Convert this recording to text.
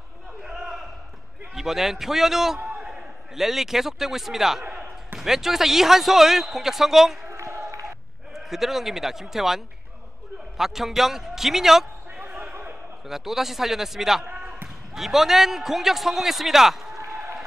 이번엔 표현우 랠리 계속되고 있습니다. 왼쪽에서 이한솔 공격 성공. 그대로 넘깁니다. 김태환, 박현경, 김인혁. 그러나 또다시 살려냈습니다. 이번엔 공격 성공했습니다.